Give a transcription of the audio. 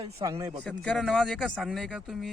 सांगणं आहे बा तुमचं? शेतकऱ्यांना माझं एकच सांगणं आहे का तुम्ही.